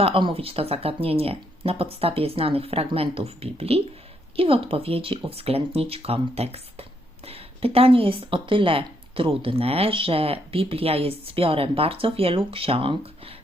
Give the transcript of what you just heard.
Omówić to zagadnienie na podstawie znanych fragmentów Biblii i w odpowiedzi uwzględnić kontekst. Pytanie jest o tyle trudne, że Biblia jest zbiorem bardzo wielu ksiąg.